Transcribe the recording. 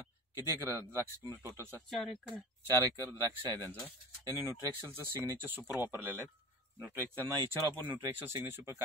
किती एकर द्राक्ष तुम्ही total sir? 4 acre. 4 acre द्राक्ष आहे त्यांचं. त्यांनी न्यूट्रेक्सलचं सिग्नेचर सुपर वापरलेलं आहे. न्यूट्रेक्स त्यांना विचारू आपण, न्यूट्रेक्सल सिग्नेचर सुपर.